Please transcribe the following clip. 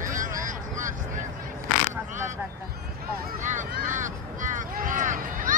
Más las vacas.